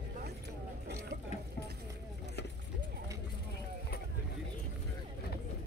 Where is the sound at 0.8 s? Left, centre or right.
Right.